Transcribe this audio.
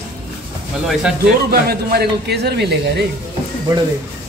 मतलब ऐसा 2 रुपए में तुम्हारे को केसर मिलेगा रे बड़वे.